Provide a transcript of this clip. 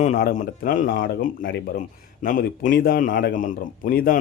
நாடக மன்றத்தினால் நாடகம் நடைபெறும். நமது புனிதா நாடக மன்றம். புனிதா.